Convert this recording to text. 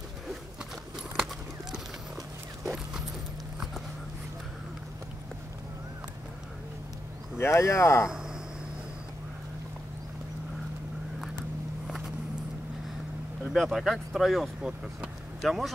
Я-я. Ребята, а как втроем сфоткаться? У тебя можно?